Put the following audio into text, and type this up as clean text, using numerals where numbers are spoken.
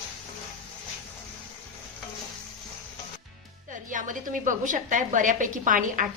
तर यामध्ये तुम्ही बघू शकताय बऱ्यापैकी पाणी.